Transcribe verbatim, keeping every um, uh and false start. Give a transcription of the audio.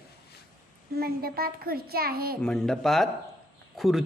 मंडपात खुर्च्या आहेत. मंडपात. खुर्च्या.